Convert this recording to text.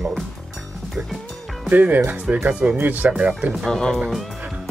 丁寧な生活をミュージシャンがやってみたみたいな。